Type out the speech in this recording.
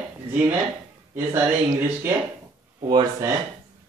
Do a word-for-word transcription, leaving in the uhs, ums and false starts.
जी में ये सारे इंग्लिश के वर्ड्स हैं।